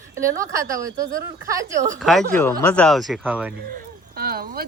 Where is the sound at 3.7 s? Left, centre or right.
Right.